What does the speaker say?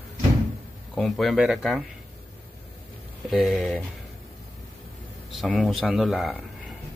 Como pueden ver acá, estamos usando la